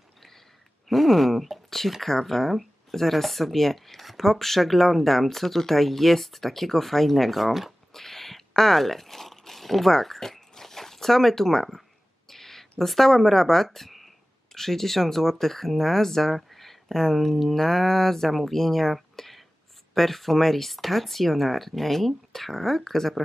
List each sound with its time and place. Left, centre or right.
0.8 s speech: centre
7.9 s a sound: centre
12.3 s speech: centre